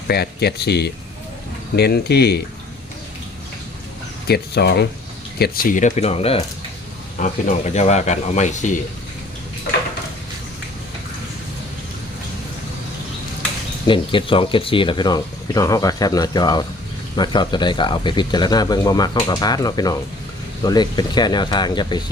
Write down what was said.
874 เน้นที่ 72 74เด้อพี่น้องเด้อ เอาพี่น้องก็จะว่ากันเอาไม้ซี่ เน้น72 74แหละพี่น้อง พี่น้องเขาก็แคปหน้าจอเอา มาชอบตัวใดก็เอาไปพิจารณาเบิ่งบ่มักเขาก็พาดเนาะพี่น้อง ตัวเลขเป็นแค่แนวทางอย่าไป